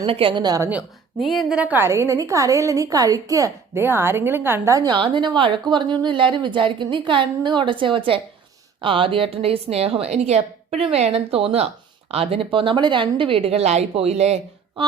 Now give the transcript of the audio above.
കണ്ണൊക്കെ അങ്ങ് നിറഞ്ഞു. നീ എന്തിനാ കരയുന്നത്? നീ കരയല്ലേ, നീ കഴിക്കുക. ദേ ആരെങ്കിലും കണ്ടാൽ ഞാൻ നിന്നെ വഴക്ക് പറഞ്ഞു എന്ന് എല്ലാവരും വിചാരിക്കും. നീ കണ്ണ് ഉടച്ചേ കൊച്ചേ. ആദ്യേട്ടന്റെ ഈ സ്നേഹം എനിക്ക് എപ്പോഴും വേണമെന്ന് തോന്നുക. അതിനിപ്പോൾ നമ്മൾ രണ്ട് വീടുകളിലായി പോയില്ലേ.